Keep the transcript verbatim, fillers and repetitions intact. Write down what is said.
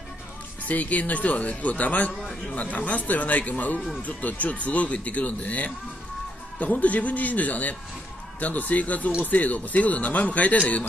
政権の人は結構騙、まあ、騙すと言わないけど、まあ、うん、ちょっと、ちょっと都合よく言ってくるんでね。だから本当自分自身としてはね、ちゃんと生活保護制度、生活の名前も変えたいんだけど、まあ、